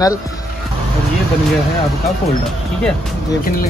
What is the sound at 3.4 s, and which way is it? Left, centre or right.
Speech, left.